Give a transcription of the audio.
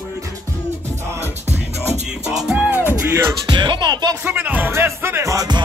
Come on, bounce with me now. Let's do this.